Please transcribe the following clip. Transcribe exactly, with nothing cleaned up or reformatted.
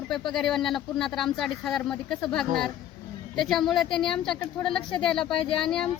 रुपये पगारीवाल्यांना पूर्ण, तर आमचं अडीच हजारमध्ये कसं भागणार? त्याच्यामुळे त्यांनी आमच्याकडे थोडं लक्ष द्यायला पाहिजे आणि आमच्या.